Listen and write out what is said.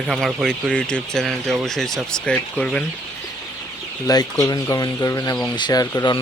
খামার ফরিদপুর ইউটিউব চ্যানেলটি অবশ্যই সাবস্ক্রাইব করবেন, লাইক করবেন, কমেন্ট করবেন এবং শেয়ার করে।